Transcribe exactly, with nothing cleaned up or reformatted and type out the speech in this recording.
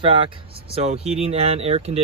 H V A C, so heating and air conditioning.